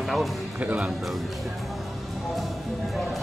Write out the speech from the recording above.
Tahun. Kayak ulang tahun.